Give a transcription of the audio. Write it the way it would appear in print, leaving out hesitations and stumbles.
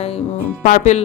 Purple.